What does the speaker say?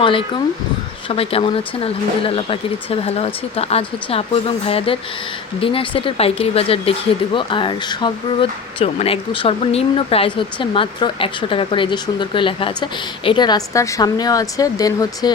আলাইকুম, সবাই কেমন আছেন? আলহামদুলিল্লাহ, আল্লাহ পাকের ইচ্ছে ভালো আছি। তো আজ হচ্ছে আপু এবং ভাইয়াদের ডিনার সেটের পাইকারি বাজার দেখিয়ে দেবো। আর সর্বোচ্চ মানে একদম সর্বনিম্ন প্রাইস হচ্ছে মাত্র 100 টাকা করে। এই যে সুন্দর করে লেখা আছে, এটা রাস্তার সামনেও আছে, দেন হচ্ছে।